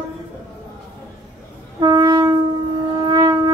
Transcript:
(no speech)